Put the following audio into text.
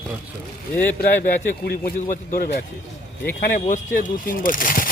আচ্ছা। এ প্রায় বেচে 20-25 বছর ধরে বেচে, এখানে বসছে 2-3 বছর।